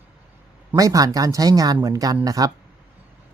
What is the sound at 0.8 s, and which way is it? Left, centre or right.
Speech, right.